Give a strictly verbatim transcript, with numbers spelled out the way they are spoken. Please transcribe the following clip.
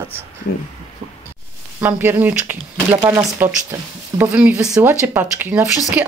Mam pierniczki dla pana z poczty, bo wy mi wysyłacie paczki na wszystkie.